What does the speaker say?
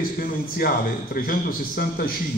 Esponenziale 365.